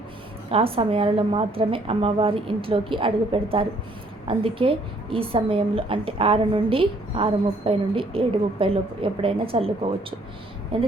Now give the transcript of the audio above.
ఆ సమయాలలో మాత్రమే అమ్మవారి ఇంట్లోకి అడుగు పెడతారు. అందుకే ఈ సమయంలో అంటే 6 నుండి 6:30 నుండి 7:30 లోపు ఎప్పుడైనా చల్లుకోవచ్చు.